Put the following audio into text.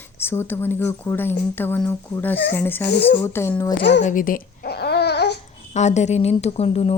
ಸೋತವನಿಗೂ ಕೂಡ ಇಂಥವನು ಕೂಡ ಸೆಣಸಾಡಿ ಸೋತ ಎನ್ನುವ ಜಾಗವಿದೆ. ಆದರೆ ನಿಂತುಕೊಂಡು.